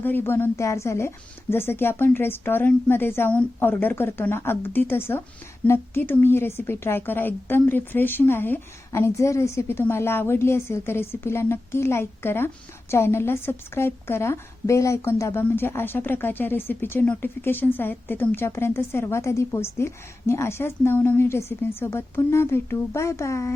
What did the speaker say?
घरी बनवून तयार झाले. जसं की आपण रेस्टॉरंटमध्ये जाऊन ऑर्डर करतो ना, अगदी तसं. नक्की तुम्ही ही रेसिपी ट्राय करा, एकदम रिफ्रेशिंग आहे. आणि जर रेसिपी तुम्हाला आवडली असेल तर रेसिपीला नक्की लाईक करा, चॅनलला सबस्क्राईब करा, बेल आयकॉन दाबा, म्हणजे अशा प्रकारच्या रेसिपीचे नोटिफिकेशन्स आहेत ते तुमच्यापर्यंत सर्वात आधी पोहोचतील. आणि अशाच नवनवीन रेसिपींसोबत पुन्हा भेटू. Bye bye.